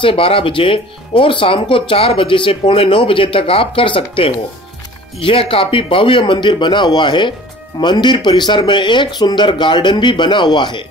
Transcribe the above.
से 12 बजे और शाम को 4 बजे से 8:45 बजे तक आप कर सकते हो। यह काफी भव्य मंदिर बना हुआ है। मंदिर परिसर में एक सुंदर गार्डन भी बना हुआ है।